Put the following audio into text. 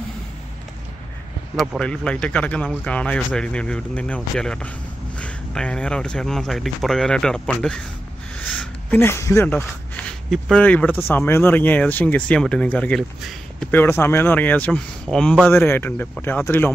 ഇവിടെ പുറകിൽ ഫ്ലൈറ്റൊക്കെ കിടക്കുന്ന നമുക്ക് കാണാം. ഈ ഒരു സൈഡിൽ നിന്ന് ഇവിടെ തന്നെ നോക്കിയാൽ കേട്ടോ. റയാനെയർ ഒരു സൈഡിൽ പുറകിലായിട്ട് കിടപ്പുണ്ട്. പിന്നെ ഇത് കണ്ടോ, ഇപ്പോഴേ ഇവിടുത്തെ സമയം എന്ന് പറഞ്ഞാൽ ഏകദേശം ഗസ് ചെയ്യാൻ പറ്റും നിങ്ങൾക്ക് ആർക്കെങ്കിലും. ഇപ്പോൾ ഇവിടെ സമയം എന്ന് പറഞ്ഞാൽ ഏകദേശം 9:30 ആയിട്ടുണ്ട്. ഇപ്പോൾ രാത്രിയിൽ.